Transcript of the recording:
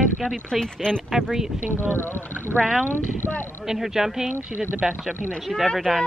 Gabby placed in every single round in her jumping. She did the best jumping that she's ever done.